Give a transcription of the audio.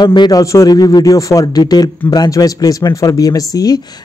Made also review video for detailed branch wise placement for BMSCE.